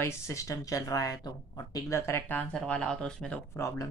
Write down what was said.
Wise system चल रहा है तो, और tick the correct answer वाला हो तो उसमें तो प्रॉब्लम।